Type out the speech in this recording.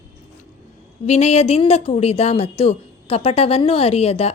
ವಿನಯದಿಂದ ಕೂಡಿದ ಮತ್ತು ಕಪಟವನ್ನು ಅರಿಯದ.